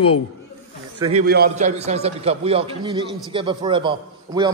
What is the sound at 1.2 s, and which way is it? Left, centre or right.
A man's voice, right.